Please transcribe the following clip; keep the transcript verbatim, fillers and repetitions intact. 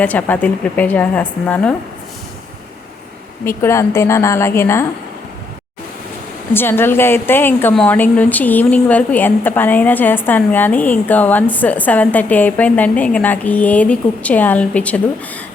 చపాతీలు ప్రిపేర్ చేసేస్తున్నాను. మీకు కూడా అంతేనా, నాలాగేనా? జనరల్గా అయితే ఇంకా మార్నింగ్ నుంచి ఈవినింగ్ వరకు ఎంత పనైనా చేస్తాను, కానీ ఇంకా once seven thirty అయిపోయిందంటే ఇంకా నాకు ఏది కుక్ చేయాలనిపించదు.